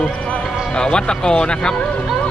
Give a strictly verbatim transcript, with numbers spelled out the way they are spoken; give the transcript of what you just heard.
เอ่อวัดตะโกนะครับ